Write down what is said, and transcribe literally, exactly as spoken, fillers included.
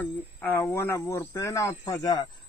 ओना बोर पेनात पजा।